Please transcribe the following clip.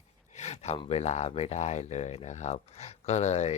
ทำเวลาไม่ได้เลยนะครับ ก็เลย